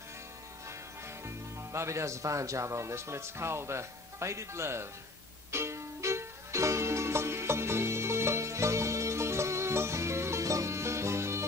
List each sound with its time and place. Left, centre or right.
1.2 s speech: right
5.5 s music: right